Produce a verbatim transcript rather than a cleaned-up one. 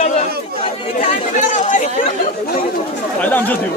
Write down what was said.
Ali amca diyor.